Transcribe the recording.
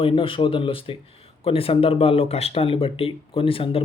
ఎన్నో శోధనలు వస్తాయి. కొన్ని సందర్భాల్లో కష్టాన్ని బట్టి, కొన్ని సందర్భాల్లో.